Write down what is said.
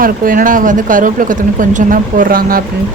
இருக்கும், என்னடா வந்து கருவேப்பிலை கொத்தமல்லி கொஞ்சம் தான் போடுறாங்க அப்படின்னு.